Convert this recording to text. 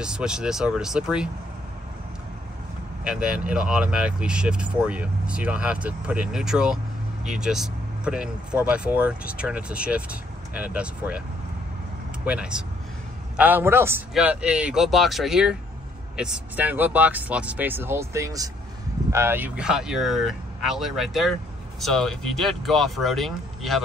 Just switch this over to slippery, and then it'll automatically shift for you. So you don't have to put it in neutral. You just put it in 4x4, just turn it to shift, and it does it for you. Way nice. What else? You got a glove box right here. It's standard glove box, lots of space to hold things. You've got your outlet right there. So if you did go off-roading, you have